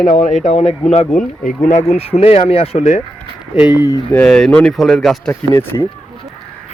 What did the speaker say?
এটা অনেক গুণাগুণ। এই গুণাগুণ শুনেই আমি আসলে এই ননি ফলের গাছটা কিনেছি।